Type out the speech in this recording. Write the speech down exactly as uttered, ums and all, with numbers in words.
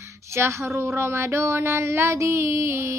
Syahrul Ramadan alladzi.